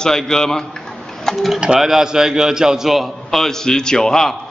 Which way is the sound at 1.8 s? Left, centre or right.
Centre.